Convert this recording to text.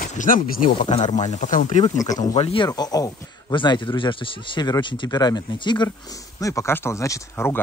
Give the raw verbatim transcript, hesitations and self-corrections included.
Нам и без него пока нормально. Пока мы привыкнем к этому вольеру. О-о! Вы знаете, друзья, что Север очень темпераментный тигр. Ну и пока что он, значит, ругается.